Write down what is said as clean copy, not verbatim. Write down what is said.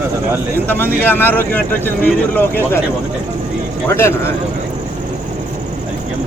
ఎంతమందికి అనారోగ్యం ఎట్లా వచ్చింది మీ ఊర్లో ఒకేసారి? ఒకటేనా?